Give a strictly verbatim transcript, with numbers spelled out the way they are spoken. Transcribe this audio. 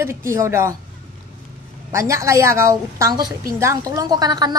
Pitih kau dah. Banyak kaya kau, utang kau selit pinggang, tolong kau kanak-kanak.